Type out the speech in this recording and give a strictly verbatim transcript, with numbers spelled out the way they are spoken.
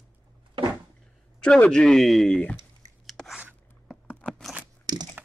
Trilogy.